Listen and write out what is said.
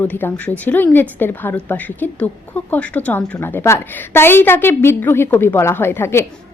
অধিকাংশই ছিল ইংরেজদের ভারতবাসীকে দুঃখ কষ্ট যন্ত্রণা দেবার। তাই তাকে বিদ্রোহী কবি বলা হয়ে থাকে।